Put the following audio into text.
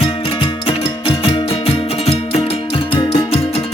(no speech)